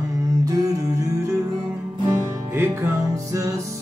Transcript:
Do-do-do-do. Here comes the